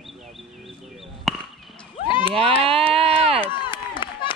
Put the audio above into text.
Yes.